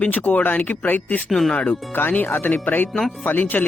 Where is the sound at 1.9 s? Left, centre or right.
Left.